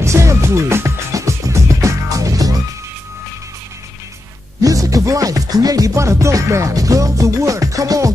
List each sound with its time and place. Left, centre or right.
0.0 s music: right
4.6 s music: right